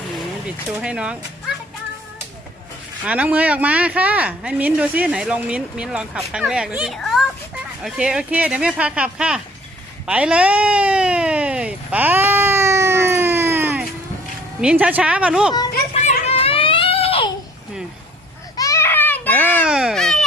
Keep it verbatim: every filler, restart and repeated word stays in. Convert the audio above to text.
อืมบิดโชว์ให้น้อง มาน้องเมยออกมาค่ะ ให้มิ้นดูซิไหนลองมิ้นมิ้นลองขับครั้งแรกดูสิ โอเค โอเค เดี๋ยวแม่พาขับค่ะ ไปเลย ไป มิ้นช้าๆมาลูก อืมเออ